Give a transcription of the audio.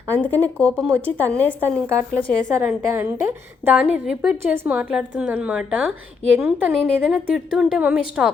అందుకనే కోపం వచ్చి తన్నేస్తాను ఇంకా అట్లా చేశారంటే, అంటే దాన్ని రిపీట్ చేసి మాట్లాడుతుందన్నమాట. ఎంత నేను ఏదైనా తిడుతుంటే మమ్మీ స్టాప్.